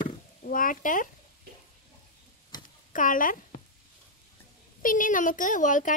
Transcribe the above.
Water colour, പിന്നെ നമുക്ക്.